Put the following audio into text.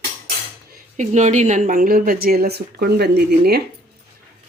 ಈಗ ನೋಡಿ, ನಾನು ಮಂಗಳೂರು ಬಜ್ಜಿ ಎಲ್ಲ ಸುಟ್ಕೊಂಡು ಬಂದಿದ್ದೀನಿ.